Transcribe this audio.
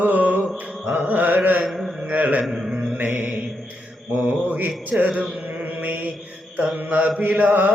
ആഴങ്ങളെന്നെ മോഹിച്ചതും നീ തന്നഭിലാ.